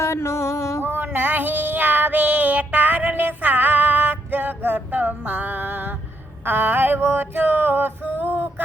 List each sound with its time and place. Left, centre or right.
0.0 s music: left
0.8 s child singing: right
6.4 s a sound: right
8.2 s music: right